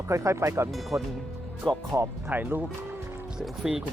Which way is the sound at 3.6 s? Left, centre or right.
Centre.